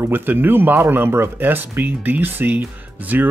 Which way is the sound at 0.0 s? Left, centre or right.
Right.